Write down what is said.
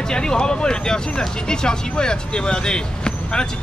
食你有好买就对，现在是你超市买啊，一块袂偌济，啊，一。